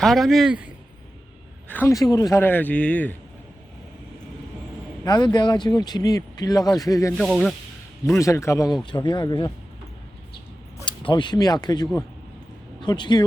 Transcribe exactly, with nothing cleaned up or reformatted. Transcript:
사람이 상식으로 살아야지. 나는 내가 지금 집이 빌라가 세 개인데 거기서 물 셀까봐 걱정이야. 그래서 더 힘이 약해지고 솔직히.